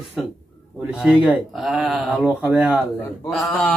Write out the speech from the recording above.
Oo la sheegay aa loo qabeehaa le.